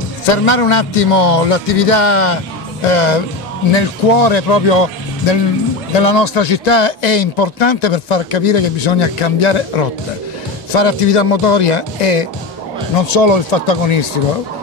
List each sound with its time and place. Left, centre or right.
0.3 s speech: left
3.7 s a man's voice: left
12.9 s a man's voice: left